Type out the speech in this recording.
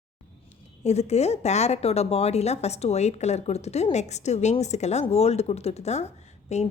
இதுக்கு பேரட்டோட பாடிலாம் first white colour கொடுத்துட்டு next விங்ஸுக்கெல்லாம் gold கொடுத்துட்டு தான் பெயிண்ட்.